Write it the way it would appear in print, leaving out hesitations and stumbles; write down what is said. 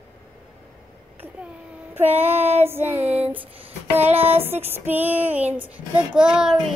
Presence. Let us experience the glory.